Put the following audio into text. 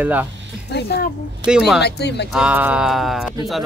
La. Cima. Cima. Ah, tintswalo.